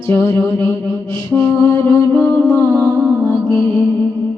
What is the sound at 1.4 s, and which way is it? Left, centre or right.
Mantra, left.